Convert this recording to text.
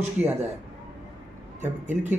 किया जाए। जब इनकी।